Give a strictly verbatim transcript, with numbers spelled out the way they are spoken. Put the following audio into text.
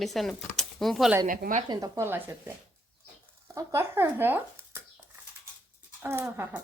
છે ને હું ફોલાઈ નાખું, માથે તો ફોલાશે તે. કશે છે. હા હા.